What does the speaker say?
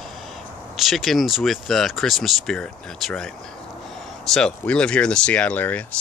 Chickens with Christmas spirit, that's right. So, we live here in the Seattle area.